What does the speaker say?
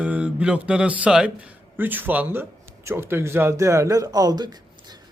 Bloklara sahip 3 fanlı çok da güzel değerler aldık.